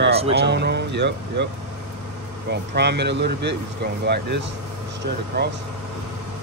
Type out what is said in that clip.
Switch on. Yep. Gonna prime it a little bit. We're just gonna go like this, straight across.